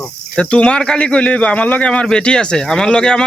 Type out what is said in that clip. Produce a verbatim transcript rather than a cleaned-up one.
তা তোমার কালি কইলে হইবো, আমার লগে আমার বেটি আছে, আমার লগে আমার।